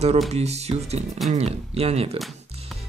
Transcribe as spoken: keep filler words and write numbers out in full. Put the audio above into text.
Robi Tuesday? Nie, ja nie wiem.